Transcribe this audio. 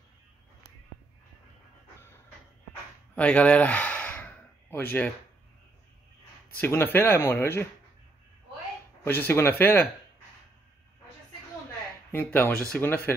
Aí, galera, hoje é segunda-feira, amor? Hoje? Oi? Hoje é segunda-feira? Hoje é segunda, é. Então, hoje é segunda-feira.